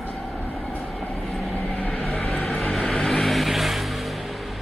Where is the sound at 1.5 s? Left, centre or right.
Left.